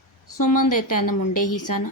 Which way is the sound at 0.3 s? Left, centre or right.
Left.